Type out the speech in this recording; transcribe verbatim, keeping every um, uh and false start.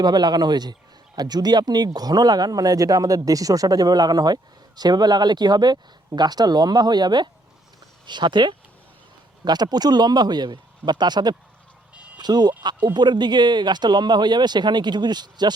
এভাবে লাগানো হয়েছে। আর যদি আপনি ঘন লাগান, মানে যেটা আমাদের দেশি সরষেটা যেভাবে লাগানো হয় সেভাবে লাগালে কি হবে, গাছটা লম্বা হয়ে যাবে, সাথে গাছটা প্রচুর লম্বা হয়ে যাবে, বা তার সাথে শুধু উপরের দিকে গাছটা লম্বা হয়ে যাবে, সেখানে কিছু কিছু জাস্ট।